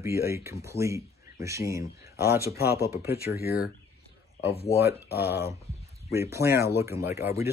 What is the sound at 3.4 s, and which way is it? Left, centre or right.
Speech, left.